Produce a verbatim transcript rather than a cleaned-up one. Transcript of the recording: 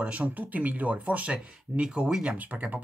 Sono tutti migliori, forse Nico Williams perché è proprio